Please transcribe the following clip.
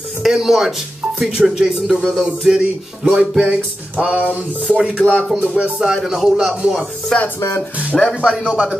In March, featuring Jason Derulo, Diddy, Lloyd Banks, 40 Glock from the West Side, and a whole lot more. Fats, man, let everybody know about the